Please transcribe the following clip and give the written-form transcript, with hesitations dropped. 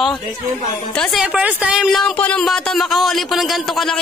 Kasi first time lang po ng bata makahuli po ng ganito kalaki.